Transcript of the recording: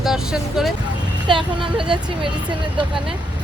দর্শন করে। তো এখন আমরা যাচ্ছি মেডিসিনের দোকানে।